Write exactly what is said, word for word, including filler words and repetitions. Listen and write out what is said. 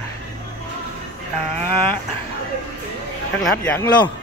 Đó. Rất là hấp dẫn luôn.